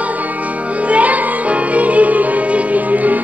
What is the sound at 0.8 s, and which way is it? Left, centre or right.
Music, right.